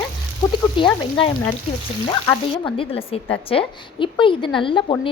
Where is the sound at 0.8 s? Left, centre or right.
Left.